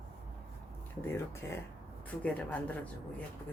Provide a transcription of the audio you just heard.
근데 이렇게 두 개를 만들어주고 예쁘게.